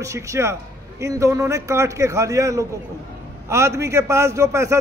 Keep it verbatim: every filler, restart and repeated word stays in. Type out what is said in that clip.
शिक्षा, इन दोनों ने काट के खा लिया है लोगों को। आदमी के पास जो पैसा।